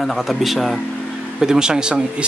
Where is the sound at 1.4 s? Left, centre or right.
Centre.